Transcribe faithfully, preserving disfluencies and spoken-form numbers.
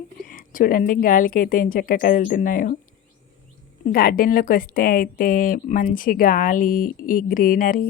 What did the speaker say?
చూడండి, గాలికైతే ఏం చక్కగా కదులుతున్నాయో. గార్డెన్లోకి వస్తే అయితే మంచి గాలి, ఈ గ్రీనరీ.